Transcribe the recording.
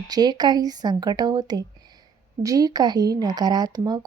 जे काही संकट होते, जी काही नकारात्मक.